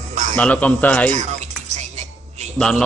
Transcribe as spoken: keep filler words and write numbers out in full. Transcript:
Download កុំព្យូទ័រហើយ download។